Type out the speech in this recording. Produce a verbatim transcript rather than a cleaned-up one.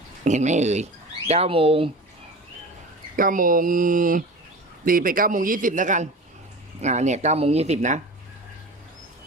เห็นไหมเอ่ยเก้าโมง เก้าโมง ตีไปเก้าโมงยี่สิบนะกัน อ่าเนี่ยเก้าโมงยี่สิบนะ